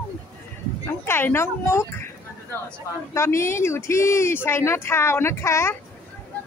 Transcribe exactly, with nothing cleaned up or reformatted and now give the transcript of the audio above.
น้องไก่น้องมุก ตอนนี้อยู่ที่ไชน่าทาวน์นะคะ